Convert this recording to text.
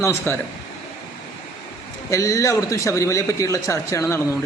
നമസ്കാരം. എല്ലായിടത്തും ശബരിമലയെ പറ്റിയുള്ള ചർച്ചയാണ്.